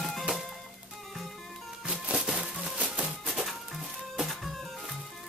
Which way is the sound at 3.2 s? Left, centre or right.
Centre.